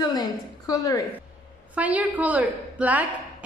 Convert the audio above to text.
Excellent, color it. Find your color, black.